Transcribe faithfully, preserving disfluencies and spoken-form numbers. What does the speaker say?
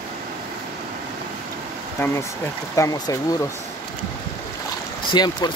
Estamos, es que estamos seguros. cien por ciento.